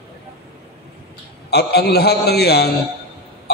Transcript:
At ang lahat ng yan.